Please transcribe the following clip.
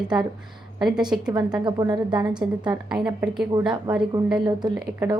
వెళ్తారు. మరింత శక్తివంతంగా పునరుద్ధానం చెందుతారు. అయినప్పటికీ కూడా వారి గుండె లోతుల్లో ఎక్కడో.